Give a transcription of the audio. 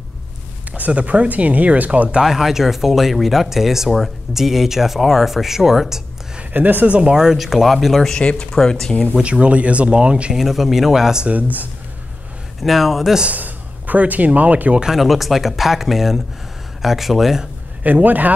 So the protein here is called dihydrofolate reductase, or DHFR for short. And this is a large globular shaped protein, which really is a long chain of amino acids. Now, this protein molecule kind of looks like a Pac-Man, actually. And what happens